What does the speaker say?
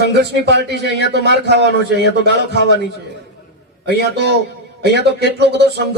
સંઘર્ષની પાર્ટી છે, અહીંયા તો માર ખાવાનો છે, અહીંયા તો ગાળો ખાવાની છે, અહીંયા તો કેટલો બધો સંઘર્ષ.